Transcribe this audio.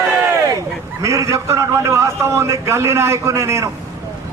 మీరు చెప్తున్నటువంటి వాస్తవం ఉంది. గల్లీ నాయకునే నేను.